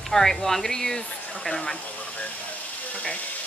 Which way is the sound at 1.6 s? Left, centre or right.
Left.